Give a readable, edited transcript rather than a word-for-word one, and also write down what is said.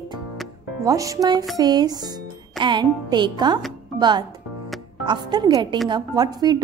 Wash my face and take a bath. After getting up, what we do?